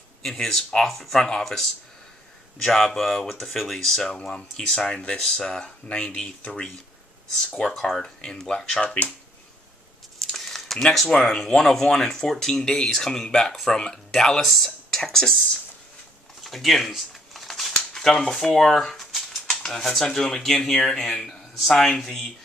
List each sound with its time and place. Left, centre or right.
0.2 s speech: centre
8.8 s speech: left
10.2 s a sound: centre
11.1 s speech: centre
16.4 s a sound: centre
19.5 s speech: centre